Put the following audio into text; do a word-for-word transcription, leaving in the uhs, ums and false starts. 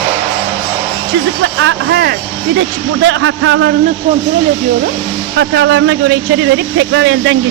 Çizikli, a- he, bir de ç- burada hatalarını kontrol ediyorum. Hatalarına göre içeri verip tekrar elden.